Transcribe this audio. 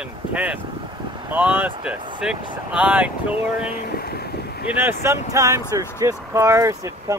10 Mazda 6i Touring. You know, sometimes there's just cars that come